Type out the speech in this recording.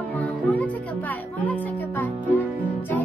Wanna take a bite, wanna take a bite.